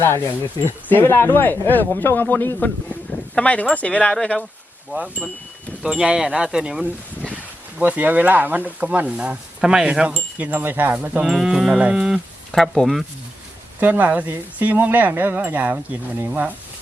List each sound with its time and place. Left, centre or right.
0.0 s a man's voice: left; by 4.4 s centre
4.9 s speech: centre
11.3 s moo: centre
12.7 s speech: centre
13.7 s speech: right